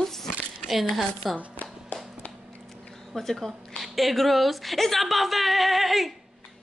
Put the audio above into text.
And I have some, what's it called? Egg rolls. It's a buffet!